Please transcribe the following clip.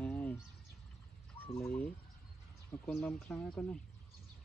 ហើយសលីអរគុណមុំខ្លាំងហើយកូនណា។